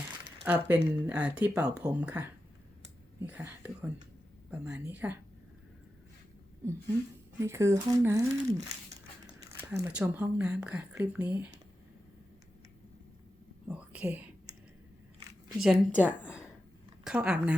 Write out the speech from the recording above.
เป็นที่เป่าผมค่ะ นี่ค่ะ ทุกคนประมาณนี้ค่ะ อือฮึนี่คือห้องน้ำพามาชมห้องน้ำค่ะ คลิปนี้ โอเค ดิฉันจะเข้าอาบน้ำ